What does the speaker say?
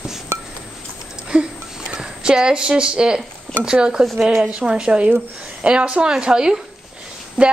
So yeah, that's just it. It's a really quick video. I just want to show you. And I also want to tell you that.